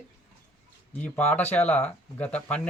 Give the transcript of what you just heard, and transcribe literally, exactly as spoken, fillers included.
ఈ పాఠశాల గత పన్నెండు.